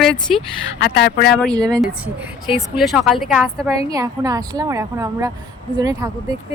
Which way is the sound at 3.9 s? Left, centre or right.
Centre.